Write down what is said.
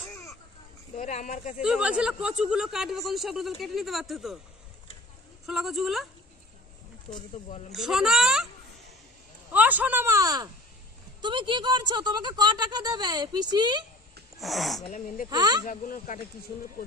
ধরে আমার কাছে। তুই বলছিলে কচুগুলো কাটবে, কচু শাকগুলো তাহলে কেটে নিতে পারতো তো, শোলা কচুগুলো। তোর তো বললাম। সোনা, ও সোনা মা, তুমি কি করছো? তোমাকে ক টাকা দেবে পিসি? বললাম এনে কচু শাকগুলো কাটে, কি সুন্দর।